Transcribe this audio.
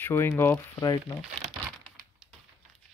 Showing off right now.